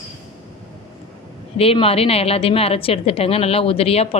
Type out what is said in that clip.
இதே மாதிரி நான் எல்லாத்தையுமே அரைச்சி எடுத்துட்டேங்க. நல்லா உதிரியாக.